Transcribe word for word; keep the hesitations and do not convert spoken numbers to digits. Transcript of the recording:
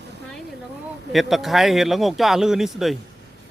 เห็ดตะไคร้เห็ดละโงกจ้าลือนี่สิเลย